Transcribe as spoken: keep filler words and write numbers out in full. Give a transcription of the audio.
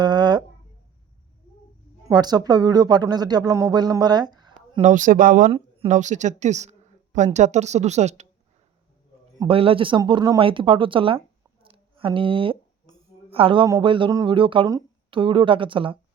व्हॉट्सअपला व्हिडिओ पाठवण्यासाठी आपला मोबाईल नंबर आहे नऊशे बावन्न नऊशे छत्तीस पंच्याहत्तर सदुसष्ट. बैलाची संपूर्ण माहिती पाठवत चला आणि आडवा मोबाईल धरून व्हिडिओ काढून तो व्हिडिओ टाकत चला.